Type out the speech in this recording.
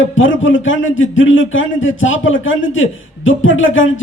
పరుపుల కాడి నుంచి, దిళ్ళు కాడి నుంచి, చేపల కాడి నుంచి, దుప్పట్ల కాడి నుంచి.